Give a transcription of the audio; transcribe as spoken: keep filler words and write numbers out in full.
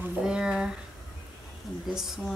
There, and this one.